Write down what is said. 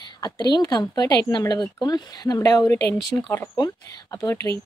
അത്രയും കംഫർട്ടായിട്ട് നമ്മൾ വെക്കും, നമ്മുടെ ആ ഒരു ടെൻഷൻ കുറക്കും. അപ്പോൾ.